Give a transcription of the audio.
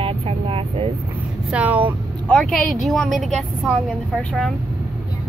Dad's sunglasses. So, RK, do you want me to guess the song in the first round? Yeah.